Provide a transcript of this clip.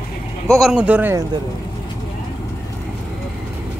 Engko kon ngundurne, ngundur.